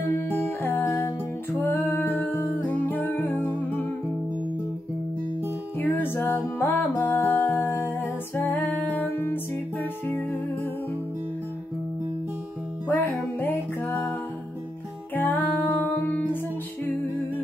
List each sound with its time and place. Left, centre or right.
0.1 s music: left
5.8 s music: left
12.8 s music: left
15.1 s music: left